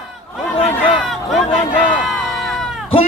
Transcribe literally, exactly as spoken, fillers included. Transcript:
거부한다! 거부한다!